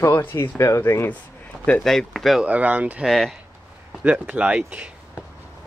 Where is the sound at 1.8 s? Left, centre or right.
Centre.